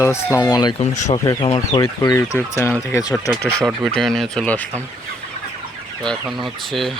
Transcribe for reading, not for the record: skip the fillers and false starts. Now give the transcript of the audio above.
আসসালামু আলাইকুম, শখের খামার ফরিদপুর ইউটিউব চ্যানেল থেকে ছোট্ট একটা শর্ট ভিডিও নিয়ে চলে আসলাম। তো এখন হচ্ছে